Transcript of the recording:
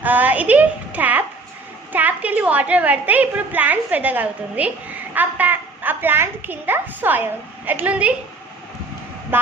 ఇది ట్యాప్కి వెళ్ళి వాటర్ పడితే ఇప్పుడు ప్లాంట్ పెద్దగా అవుతుంది. ఆ ప్లాంట్ కింద సాయిల్ ఎట్లుంది?